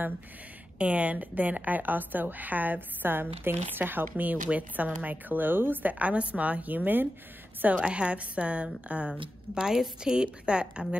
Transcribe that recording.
And then I also have some things to help me with some of my clothes that I'm a small human. So I have some bias tape that I'm going